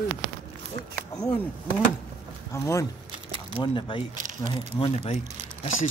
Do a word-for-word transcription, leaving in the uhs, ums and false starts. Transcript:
I'm on, I'm on, I'm on, I'm on the bike, right, I'm on the bike. This is